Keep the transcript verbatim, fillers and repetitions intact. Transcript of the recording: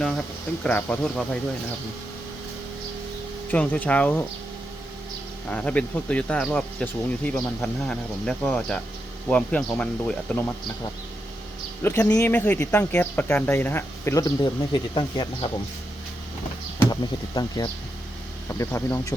น้องครับต้องกราบขอโทษขออภัยด้วยนะครับ ช่วงเช้าๆอ่าถ้าเป็นพวกโตโยต้ารอบจะสูงอยู่ที่ประมาณพันห้านะครับผมแล้วก็จะวอร์มเครื่องของมันโดยอัตโนมัตินะครับ รถคันนี้ไม่เคยติดตั้งแก๊สประการใดนะฮะเป็นรถเดิมๆไม่เคยติดตั้งแก๊สนะครับผม นะครับไม่เคยติดตั้งแก๊ส ครับเดี๋ยวพาพี่น้องชม